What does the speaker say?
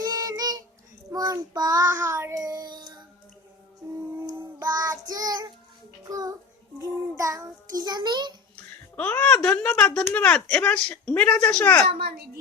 মন পাহাড়ে বাজে কি জানি। ও ধন্যবাদ ধন্যবাদ। এবার মেরাজ আসো। মানে।